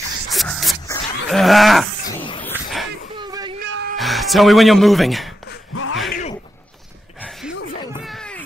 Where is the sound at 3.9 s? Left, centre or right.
Centre.